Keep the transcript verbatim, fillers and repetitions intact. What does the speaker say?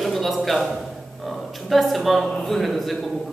Скажи, будь ласка, чи вдасться вам виграти цей кубок?